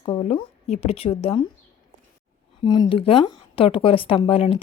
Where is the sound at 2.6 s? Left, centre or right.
Centre.